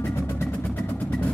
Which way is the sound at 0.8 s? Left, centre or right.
Centre.